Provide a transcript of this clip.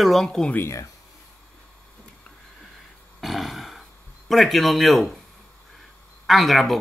Luăm cum vine. Prietenul meu, Andra.